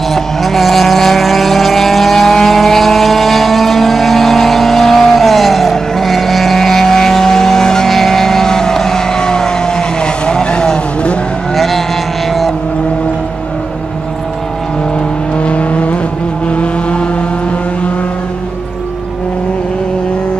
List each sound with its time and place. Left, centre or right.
0.1 s vehicle: centre
11.5 s vehicle: centre
15.3 s vehicle: left